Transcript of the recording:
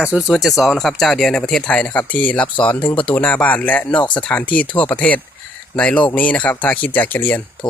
0072 นะครับ เจ้าเดียวในประเทศไทยนะครับ ที่รับสอนถึงประตูหน้าบ้านและนอกสถานที่ทั่วประเทศ ในโลกนี้นะครับ ถ้าคิดอยากจะเรียนโทร